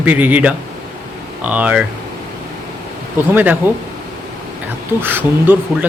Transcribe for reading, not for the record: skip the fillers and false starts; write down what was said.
রিগিডা। আর প্রথমে দেখো এত সুন্দর ফুলটা।